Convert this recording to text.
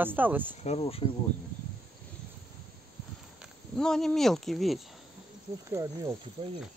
Осталось. Хороший вонь. Ну, они мелкие, ведь. Пускай мелкий, поесть.